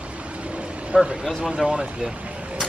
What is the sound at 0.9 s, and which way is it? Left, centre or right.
Speech, right.